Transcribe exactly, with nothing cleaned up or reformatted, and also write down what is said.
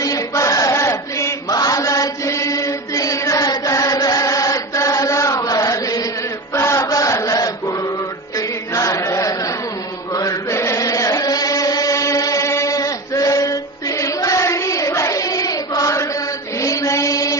பற்றி மலச்சித்திர கரத்தலவலி பபல குட்டி நடனம் கொள்வே. செட்டி வழி வை கொடுத்தினை.